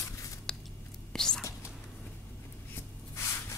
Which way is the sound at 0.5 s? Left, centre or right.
Centre.